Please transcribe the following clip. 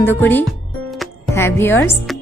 করি। হ্যাঁ ভিউয়ার্স,